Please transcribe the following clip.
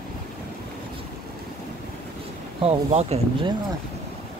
Oh, wacken.